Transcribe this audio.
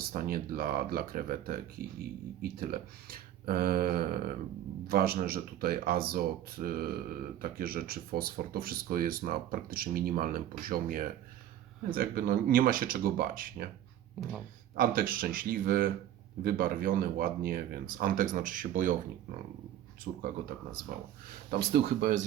Zostanie dla krewetek i tyle. Ważne, że tutaj azot, takie rzeczy, fosfor, to wszystko jest na praktycznie minimalnym poziomie, więc jakby no, nie ma się czego bać, nie? No. Antek szczęśliwy, wybarwiony ładnie, więc Antek znaczy się bojownik, no, córka go tak nazwała. Tam z tyłu chyba jest.